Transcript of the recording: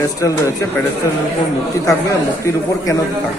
Pedestal রয়েছে, প্যাডেস্টালের উপর মূর্তি থাকবে, আর মূর্তির উপর ক্যানোপি থাকবে।